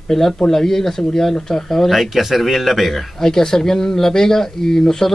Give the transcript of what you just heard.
Velar por la vida y la seguridad de los trabajadores. Hay que hacer bien la pega. Hay que hacer bien la pega y nosotros.